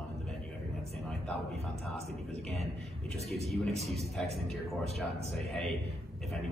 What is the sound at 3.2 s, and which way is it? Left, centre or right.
Speech, right.